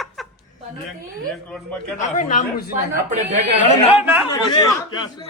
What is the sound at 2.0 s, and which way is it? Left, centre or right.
Speech, centre.